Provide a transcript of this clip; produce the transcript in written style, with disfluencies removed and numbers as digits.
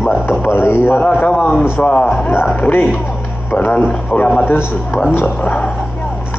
Matapalia. Mana kamang sua uling. Panan. Ya, matenes. Paca.